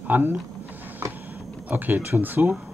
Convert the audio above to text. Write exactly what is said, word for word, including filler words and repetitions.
An. Okay, Türen zu.